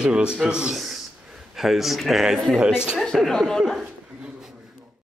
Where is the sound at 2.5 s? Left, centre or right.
Centre.